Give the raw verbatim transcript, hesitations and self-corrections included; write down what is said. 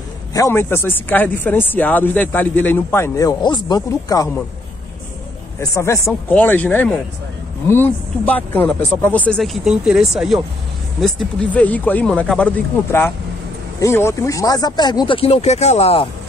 Realmente, pessoal, esse carro é diferenciado. Os detalhes dele aí no painel. Olha os bancos do carro, mano. Essa versão College, né, irmão? Muito bacana, pessoal. Pra vocês aí que tem interesse aí, ó, nesse tipo de veículo aí, mano, acabaram de encontrar em ótimo estado. Mas a pergunta que não quer calar.